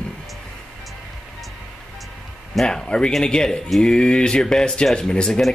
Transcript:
Now, are we going to get it? Use your best judgment. Is it going to